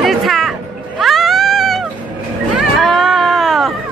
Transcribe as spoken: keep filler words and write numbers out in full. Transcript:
Tha. Oh.